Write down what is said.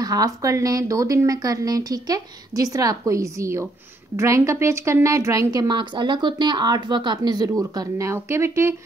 Half कर लें, 2 दिन में कर लें, ठीक है, जिस तरह आपको इजी हो। ड्राइंग का पेज करना है, ड्राइंग के मार्क्स अलग होते हैं, आर्ट वर्क आपने ज़रूर करना है। ओके बेटे।